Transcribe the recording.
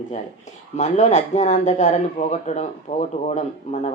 మనలోని అజ్ఞానాంధకారాన్ని పోగొట్టుకోవడం మన.